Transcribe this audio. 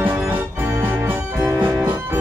(no speech)